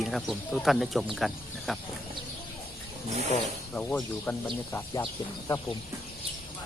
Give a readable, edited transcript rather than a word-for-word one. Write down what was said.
นะครับผมทุกท่านได้ชมกันนะครับผม นี้ก็เราก็อยู่กันบรรยากาศยามเย็นนะครับผม